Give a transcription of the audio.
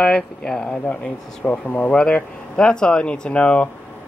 Yeah, I don't need to scroll for more weather. That's all I need to know.